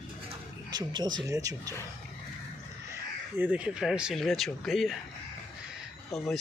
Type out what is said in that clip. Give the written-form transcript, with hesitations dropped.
छुप जाओ सिल्विया, छुप जाओ। ये देखिए फ्रेंड्स, सिल्विया छुप गई है। अब।